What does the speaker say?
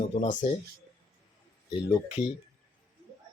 নতুন আছে এই লক্ষ্মী।